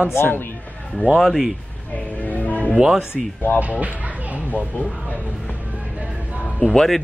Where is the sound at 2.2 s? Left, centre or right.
Left.